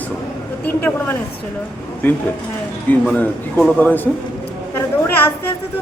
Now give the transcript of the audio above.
তো তিনটে হনুমান এসেছিলো। তিনটে? হ্যাঁ। কি মানে কি করলো তারা এসে? তারা দৌড়ে আসতে আসতে তো।